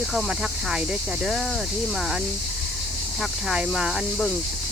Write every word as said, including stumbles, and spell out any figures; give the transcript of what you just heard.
ที่เข้ามาทักทายด้วยจ้ะเด้อที่มาอัน ทักทายมาอันเบิ่ง